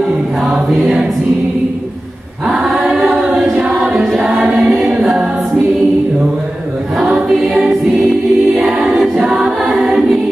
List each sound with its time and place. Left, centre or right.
2.4 s choir: centre
3.5 s choir: centre
8.5 s choir: centre
9.1 s choir: centre